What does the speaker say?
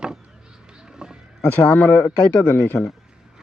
আচ্ছা, আমার কাইটা দেন এখানে।